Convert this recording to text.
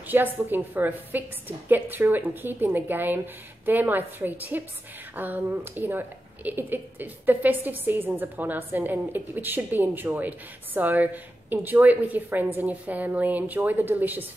Just looking for a fix to get through it and keep in the game. They're my three tips. You know, the festive season's upon us, and it should be enjoyed. So enjoy it with your friends and your family, enjoy the delicious